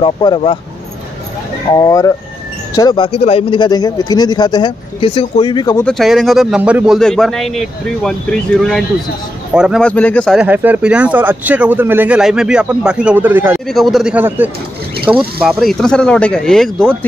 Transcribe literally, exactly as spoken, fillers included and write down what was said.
Proper है, वाह। और चलो, बाकी तो लाइव में दिखा देंगे, इतनी दिखाते हैं। किसी को कोई भी कबूतर चाहिए रहेगा तो नंबर भी बोल दो एक बार। Nine eight three one three zero nine two six. और अपने पास मिलेंगे सारे high flyer pigeons और अच्छे कबूतर मिलेंगे। लाइव में भी अपन बाकी कबूतर दिखा भी कबूतर दिखा सकते। कबूतर, बाप रे, इतना सारा लॉट है क्या? एक, दो।